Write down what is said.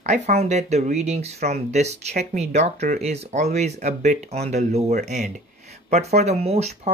I found that the readings from this Checkme Doctor is always a bit on the lower end, but for the most part,